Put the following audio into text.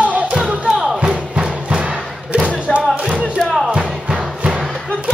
我做不到。林志祥啊，林志祥。